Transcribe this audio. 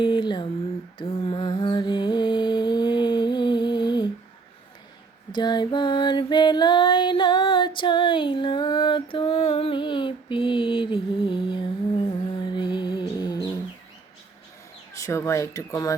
দিলাম তোমারে, যাইবার বেলায় না চাইলা তুমি পিরিয়া রে। সবাই একটু কমা।